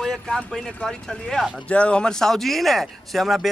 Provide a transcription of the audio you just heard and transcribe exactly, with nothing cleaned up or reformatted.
एक काम पहिने करी छलियै जे हमर साउजी ने से हमरा।